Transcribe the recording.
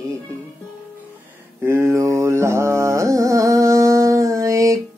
Lola.